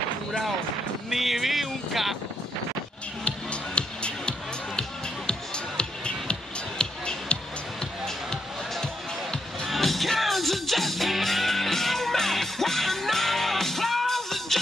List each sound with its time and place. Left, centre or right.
1.1 s speech: centre
3.3 s music: left
5.8 s music: left
8.8 s music: left
9.8 s music: centre